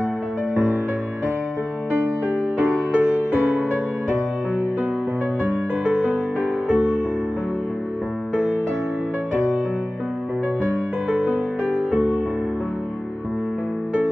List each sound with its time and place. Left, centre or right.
2.5 s music: right
5.9 s music: right
11.9 s music: right